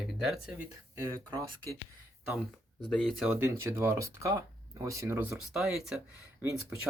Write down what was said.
Відерце від краски. Там, здається, один чи два ростка. Ось він розростається. Він спочатку.